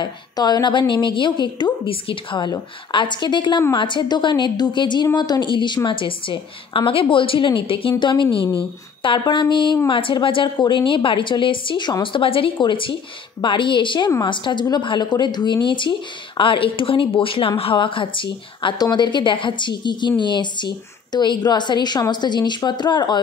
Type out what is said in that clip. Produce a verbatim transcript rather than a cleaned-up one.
তয়ন আবার নেমে গিয়ে ওকে একটু বিস্কিট খাওয়ালো। আজকে দেখলাম মাছের দোকানে দু কেজির মতন ইলিশ মাছ এসছে। আমাকে বলছিল নিতে, কিন্তু আমি নিইনি। তারপর আমি মাছের বাজার করে নিয়ে বাড়ি চলে এসেছি। সমস্ত বাজারই করেছি। বাড়ি এসে মাছ টাছগুলো ভালো করে ধুয়ে নিয়েছি আর একটুখানি বসলাম, হাওয়া খাচ্ছি আর তোমাদেরকে দেখাচ্ছি কি কি নিয়ে এসেছি। তো এই গ্রসারির সমস্ত জিনিসপত্র আর।